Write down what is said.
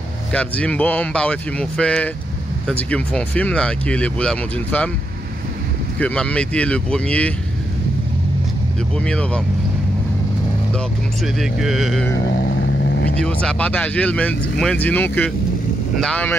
K ap di m, bon, m pa wè fim ou fè, tandis ke m fè yon fim la ki rele Pour l'amour d'une femme, ke m ap mete le 1er novanm. Donk, m swete ke videyo sa pataje l, men mwen di nou ke m ta renmen.